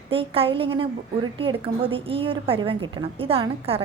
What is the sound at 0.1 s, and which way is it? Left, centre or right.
A woman's voice, right.